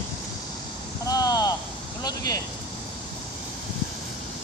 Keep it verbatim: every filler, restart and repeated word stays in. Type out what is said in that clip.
하나, 눌러주기.